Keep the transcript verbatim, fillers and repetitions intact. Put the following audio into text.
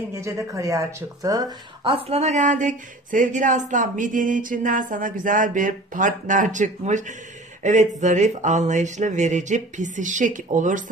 Gecede kariyer çıktı. Aslan'a geldik. Sevgili Aslan, midyenin içinden sana güzel bir partner çıkmış. Evet, zarif, anlayışlı, verici, pisişik olursa.